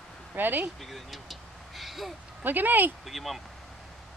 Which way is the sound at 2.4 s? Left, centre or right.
Right.